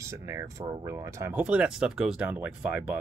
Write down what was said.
Sitting there for a really long time. Hopefully that stuff goes down to like $5.